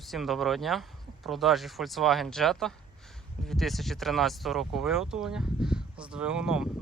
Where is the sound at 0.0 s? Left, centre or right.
Centre.